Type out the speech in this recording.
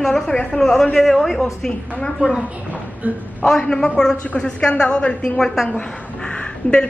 No los había saludado el día de hoy, o sí, no me acuerdo. Ay, no me acuerdo, chicos, es que han dado del tingo al tango. Del